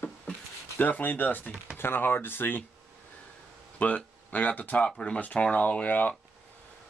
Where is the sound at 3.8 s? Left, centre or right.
Left.